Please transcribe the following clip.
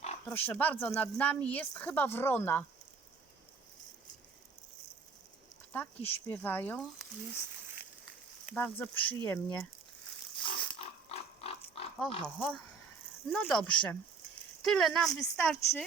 Proszę bardzo, nad nami jest chyba wrona. Ptaki śpiewają, jest bardzo przyjemnie. Oho, ho. No dobrze, tyle nam wystarczy.